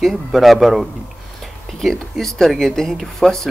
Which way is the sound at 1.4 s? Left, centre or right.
Centre.